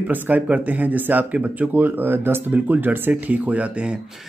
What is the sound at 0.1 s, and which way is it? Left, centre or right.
Speech, right.